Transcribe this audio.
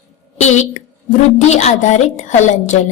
1. વૃદ્ધિ આધારિત હલનચલન.